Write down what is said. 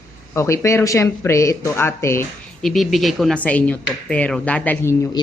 Okay, pero syempre, ito ate, ibibigay ko na sa inyo to, pero dadalhin nyo.